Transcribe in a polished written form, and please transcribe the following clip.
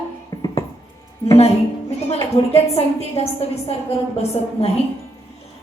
नाही. मी तुम्हाला थोडक्यात सांगते, जास्त विस्तार करत बसत नाही.